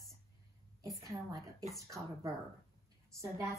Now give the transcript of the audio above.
It's kind of like, it's called a verb. So that's